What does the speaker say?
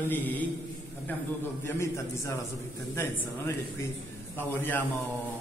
Lì abbiamo dovuto ovviamente avvisare la sovrintendenza, non è che qui lavoriamo.